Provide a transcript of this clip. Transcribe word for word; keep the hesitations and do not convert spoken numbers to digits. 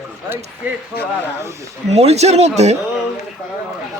মরিচের মধ্যে।